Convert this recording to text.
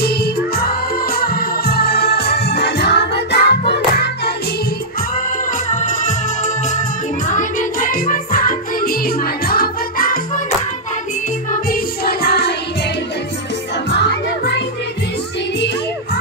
मानवताको नाताले, मान धर्म साथले, मानवताको नाताले म विश्वलाई हेर्दछु समान मैत्री दृष्टिले।